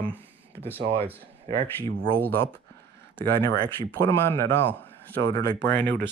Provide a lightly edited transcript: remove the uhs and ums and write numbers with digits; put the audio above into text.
But the sides, they're actually rolled up. The guy never actually put them on at all. So they're like brand new, the